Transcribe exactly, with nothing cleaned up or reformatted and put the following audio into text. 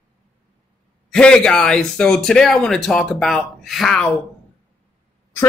Hey guys, so today I want to talk about how